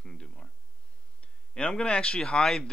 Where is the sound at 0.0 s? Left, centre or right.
Left.